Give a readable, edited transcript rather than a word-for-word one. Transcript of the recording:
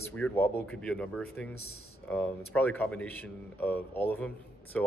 This weird wobble could be a number of things. It's probably a combination of all of them. So.